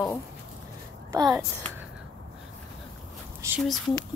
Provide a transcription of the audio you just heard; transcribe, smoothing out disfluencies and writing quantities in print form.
But she was